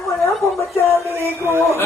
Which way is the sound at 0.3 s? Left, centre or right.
Centre.